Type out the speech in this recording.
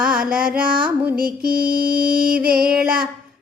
బాలరామునికి వేళ.